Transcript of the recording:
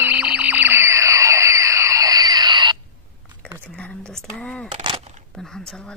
Ko'rdinglarmi do'stlar? Buni ham solib.